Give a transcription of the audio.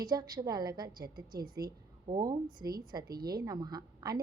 బీజాక్షరాలుగా జత చేసి ఓం శ్రీ సతియే నమః అని.